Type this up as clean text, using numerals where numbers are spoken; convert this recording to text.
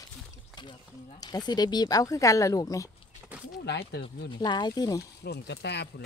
เกือบนี่ละ ก็สิได้บีบเอาคือกันล่ะลูกนี่ โอ้ หลายเติบอยู่นี่ หลายตินี่ ล้นกระต่าพุ่น